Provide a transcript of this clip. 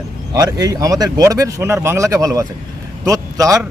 আর এই আমাদের গর্বের সোনার বাংলাকে ভালোবাসেন। তো তার